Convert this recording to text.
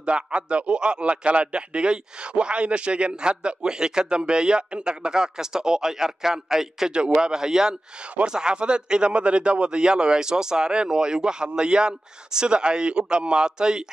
Daacadda u ah la kala dhex dhigay. Waxa ayna sheegeen hadda wixii ka dambeeya in dhaqdhaqaaq kasta oo ay arkaan ay ka jawaabahayaan. War-saxaafadeed ciidamadani, daawadayaal, oo ay soo saareen oo ay uga hadlayaan sida ay u dhammaatay.